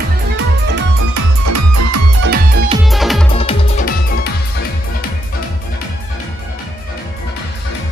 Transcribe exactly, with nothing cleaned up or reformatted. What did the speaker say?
(no speech)